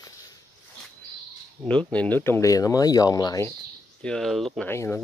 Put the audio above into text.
Nước này, nước trong đìa nó mới dồn lại, chứ lúc nãy thì nó.